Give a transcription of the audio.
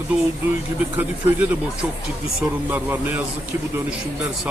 Olduğu gibi Kadıköy'de de bu çok ciddi sorunlar var. Ne yazık ki bu dönüşümler.